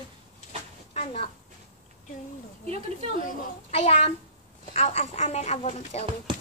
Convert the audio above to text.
I'm not. You're not going to film anymore? I am. I meant I wasn't filming.